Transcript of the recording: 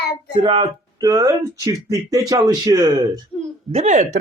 Traktör çiftlikte çalışır. Değil mi?